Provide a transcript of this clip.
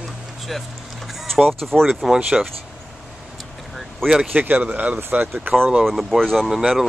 Shift. 12th to 40th in one shift. It hurt. We got a kick out of the fact that Carlo and the boys on the Netherlands.